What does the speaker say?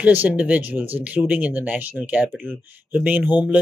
Countless individuals, including in the national capital, remain homeless.